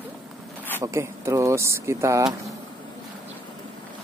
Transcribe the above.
Oke, terus kita.